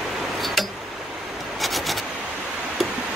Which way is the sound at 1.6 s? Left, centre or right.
Centre.